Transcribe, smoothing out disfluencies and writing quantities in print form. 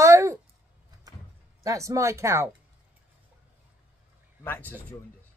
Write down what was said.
That's my cow. Max has joined us.